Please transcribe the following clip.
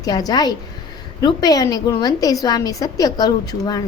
જાય. રૂપે અને ગુણવંતે સ્વામી સત્ય કરું છું વાણ.